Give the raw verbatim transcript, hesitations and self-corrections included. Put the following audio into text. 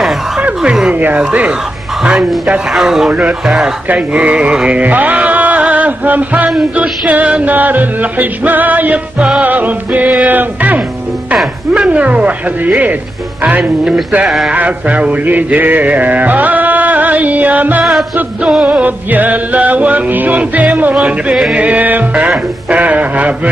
أبني يا أنت تعول تكي. آه محندو الشنار الحجمة يقطر بيه. آه آه من روح ديت أن مساعفة وليدي. آه يا ما تصدود يلا وقجندي مربي. آه آه.